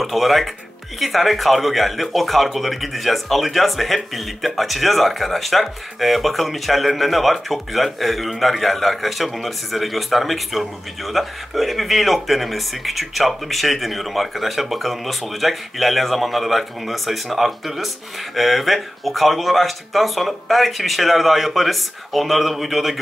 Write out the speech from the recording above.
Olarak iki tane kargo geldi. O kargoları gideceğiz, alacağız ve hep birlikte açacağız arkadaşlar. Bakalım içerilerinde ne var? Çok güzel ürünler geldi arkadaşlar. Bunları sizlere göstermek istiyorum bu videoda. Böyle bir vlog denemesi, küçük çaplı bir şey deniyorum arkadaşlar. Bakalım nasıl olacak. İlerleyen zamanlarda belki bunların sayısını arttırırız. Ve o kargoları açtıktan sonra belki bir şeyler daha yaparız. Onları da bu videoda